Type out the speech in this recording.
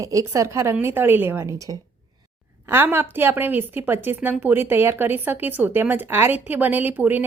એક સરખા રંગની તળી લેવાની છે. આ માપથી આપણે 20થી 25 નંગ પૂરી તૈયાર કરી શકીશું. તેમજ આ રીતથી બનેલી પૂરીને